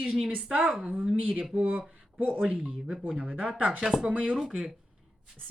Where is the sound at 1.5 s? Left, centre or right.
Right.